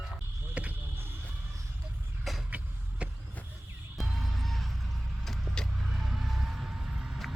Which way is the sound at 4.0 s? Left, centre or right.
Centre.